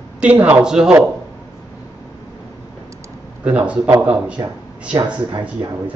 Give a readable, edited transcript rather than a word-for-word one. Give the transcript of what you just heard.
钉好之后，跟老师报告一下，下次开机还会再。